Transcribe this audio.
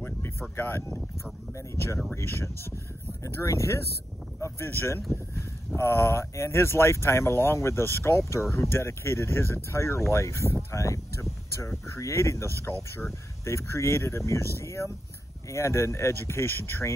Wouldn't be forgotten for many generations. And during his vision and his lifetime, along with the sculptor who dedicated his entire lifetime to creating the sculpture, they've created a museum and an education training.